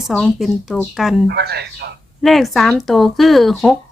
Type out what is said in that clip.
2 เป็นตัวกัน เลข 3 ตัวคือ6